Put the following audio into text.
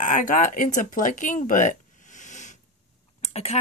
got into plucking, but I